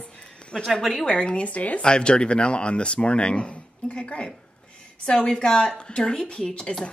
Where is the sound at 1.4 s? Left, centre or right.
Left.